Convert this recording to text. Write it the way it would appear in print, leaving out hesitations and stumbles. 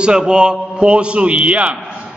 射波波速一样。